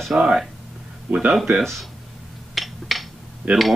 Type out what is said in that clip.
Without this, it'll